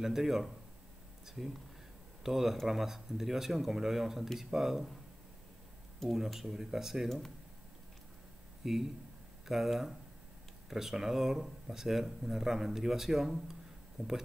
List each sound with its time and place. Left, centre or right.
0.0 s speech: centre
6.0 s speech: centre
7.1 s speech: centre
8.6 s speech: centre